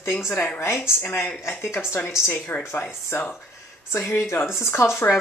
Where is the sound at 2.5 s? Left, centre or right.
Left.